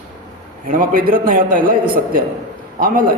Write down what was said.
ಹೆಣ್ಮಕ್ಳು ಇದ್ರತ್ನ ಹೇಳ್ತಾ ಇಲ್ಲ, ಇದು ಸತ್ಯ. ಆಮೇಲೆ.